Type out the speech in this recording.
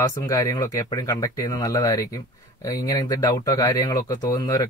ക്ലാസ്സും കാര്യങ്ങളൊക്കെ എപ്പോഴും കണ്ടക്ട് ചെയ്യുന്നത് നല്ലതായിരിക്കും. ഇങ്ങനെ എന്ത് ഡൗട്ടോ കാര്യങ്ങളൊക്കെ തോന്നുന്നവരൊക്കെ.